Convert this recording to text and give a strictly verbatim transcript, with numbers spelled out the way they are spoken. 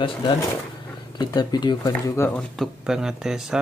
Dan kita videokan juga untuk pengetesan.